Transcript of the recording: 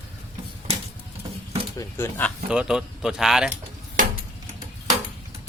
ขึ้นขึ้นอ่ะตัวช้าเนี่ย